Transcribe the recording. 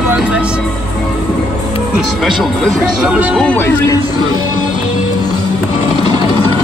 Rolls Royce. The special delivery service always gets through.